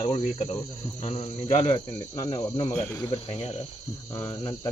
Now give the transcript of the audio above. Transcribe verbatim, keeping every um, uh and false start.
ನರಗಳು ವೀಕ್ ಅದಾವು. ನಾನು ನಿಜಾಲು ಹೇಳ್ತೀನಿ, ನಾನು ಒಬ್ಬನ ಮಗ ರೀ, ಇಬ್ಬರು ತಂಗ್ಯಾರ. ನನ್ನ.